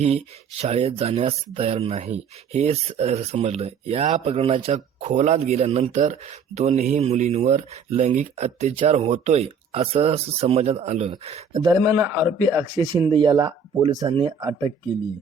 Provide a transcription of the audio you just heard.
ही शाळेत जाण्यास तयार नाही हे समजलं. या प्रकरणाच्या खोलात गेल्यानंतर दोन्ही मुलींवर लैंगिक अत्याचार होतोय असं समजण्यात आलं. दरम्यान आरोपी अक्षय शिंदे याला पोलिसांनी अटक केली.